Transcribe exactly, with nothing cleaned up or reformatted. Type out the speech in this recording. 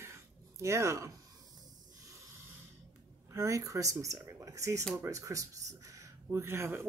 Yeah. Merry Christmas, everyone. Because he celebrates Christmas. We could have it.